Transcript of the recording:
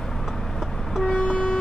(no speech)